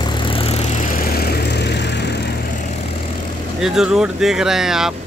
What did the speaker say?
ये जो रोड देख रहे हैं आप,